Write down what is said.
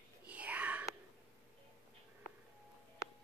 Yeah.